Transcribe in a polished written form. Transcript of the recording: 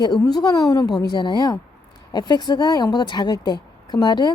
음수가 나오는 범위잖아요. Fx가 0보다 작을 때, 그 말은.